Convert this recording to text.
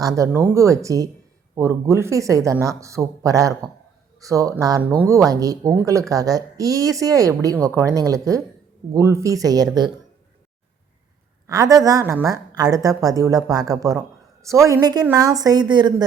அந்த நுங்கு வச்சு ஒரு குல்ஃபி செய்தோன்னா சூப்பராக இருக்கும். ஸோ நான் நுங்கு வாங்கி உங்களுக்காக ஈஸியாக எப்படி உங்கள் குழந்தைங்களுக்கு குல்ஃபி செய்கிறது அதை தான் நம்ம அடுத்த பதிவில் பார்க்க போகிறோம். ஸோ இன்றைக்கி நான் செய்திருந்த